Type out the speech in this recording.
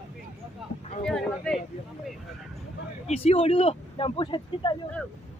Y sí, boludo, la ampolla está loco.